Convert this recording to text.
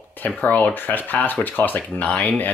Temporal Trespass, which costs like 9, and